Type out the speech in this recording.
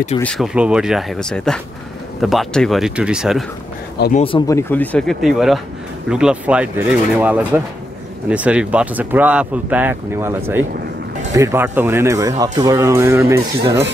टुरिस्टको flow बढिराखेको छ यता त, बाटैभरि टुरिस्टहरू। अब मौसम पनि खुलिसक्यो, त्यही भएर लुक्ला फ्लाइट धेरै हुनेवाला छ। अनि यसरी बाटो चाहिँ पुरा फुल प्याक हुनेवाला छ है। भिडभाड त हुने नै भयो। अक्टोबर र November main season हो।